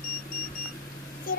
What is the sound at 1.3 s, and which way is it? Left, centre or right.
Speech, left.